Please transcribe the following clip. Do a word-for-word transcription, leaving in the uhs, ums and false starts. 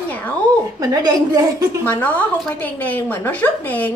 Nhão. Mà nó đen đen. Mà nó không phải đen đen mà nó rất đen.